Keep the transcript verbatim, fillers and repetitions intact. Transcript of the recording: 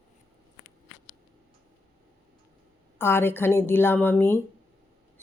আর এখানে দিলাম আমি।